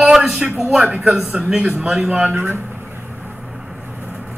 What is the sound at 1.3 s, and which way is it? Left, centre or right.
Speech, right.